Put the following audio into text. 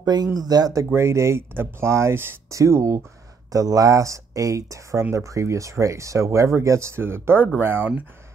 Hoping that the grade 8 applies to the last 8 from the previous race. So whoever gets to the third round